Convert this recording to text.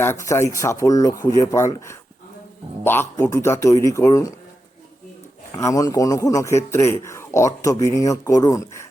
ব্যবসায়িক সাফল্য খুঁজে পান। বাকপটুতা তৈরি করুন। এমন কোনো কোনো ক্ষেত্রে অর্থ বিনিয়োগ করুন।